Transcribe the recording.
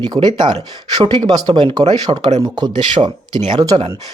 করে তার সঠিক বাস্তবায়ন করাই সরকারের মুখ্য উদ্দেশ্য। তিনি আরও জানান,